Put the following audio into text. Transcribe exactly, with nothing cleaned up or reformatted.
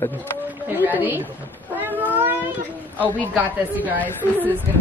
Okay, ready? Oh, we've got this, you guys. This is gonna